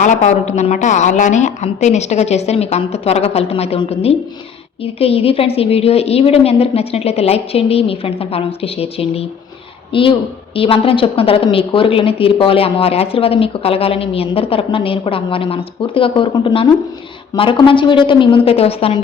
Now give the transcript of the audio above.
Power ఉంటుందన్నమాట. అలానే అంతే నిష్టగా చేస్తే మీకు అంత త్వరగా ఫలితం అయితే ఉంటుంది. ఇది ఫ్రెండ్స్ ఈ వీడియో. ఈ వీడియో మీ అందరికి నచ్చినట్లయితే లైక్ చేయండి, మీ ఫ్రెండ్స్ అండ్ ఫ్యామిలీస్కి షేర్ చేయండి. ఈ మంత్రం చెప్పుకున్న తర్వాత మీ కోరికలన్నీ తీరిపోవాలి, అమ్మవారి ఆశీర్వాదం మీకు కలగాలని మీ అందరి తరపున నేను కూడా అమ్మవారిని మనస్ఫూర్తిగా కోరుకుంటున్నాను. మరొక మంచి వీడియోతో మీ ముందుకైతే వస్తానండి.